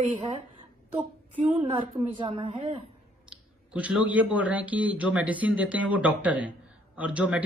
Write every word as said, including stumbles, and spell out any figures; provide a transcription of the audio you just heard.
है तो क्यों नर्क में जाना है? कुछ लोग ये बोल रहे हैं कि जो मेडिसिन देते हैं वो डॉक्टर हैं और जो।